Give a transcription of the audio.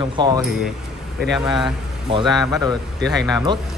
Trong kho thì bên em bỏ ra bắt đầu tiến hành làm nốt.